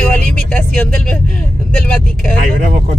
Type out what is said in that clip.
Llegó la invitación del Vaticano. Ahí hubiéramos.